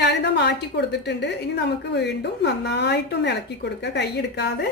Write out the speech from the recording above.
ഞാനിത് മാറ്റി കൊടുത്തിട്ടുണ്ട്. ഇനി നമുക്ക് വീണ്ടും നന്നായിട്ടൊന്ന് ഇളക്കി കൊടുക്കുക, കൈയെടുക്കാതെ.